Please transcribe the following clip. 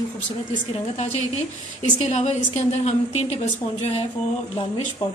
खूबसूरत इसकी रंगत आ जाएगी। इसके अलावा इसके अंदर हम 3 टेबलस्पून जो है वो लाल मिर्च पाउडर।